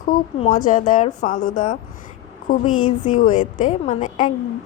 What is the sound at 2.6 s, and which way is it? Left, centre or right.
Speech, left.